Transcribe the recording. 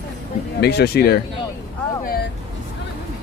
Make sure she there. Okay.